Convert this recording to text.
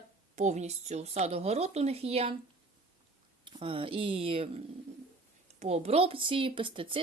Повністю садогород у них є. І по обробці, пестициди.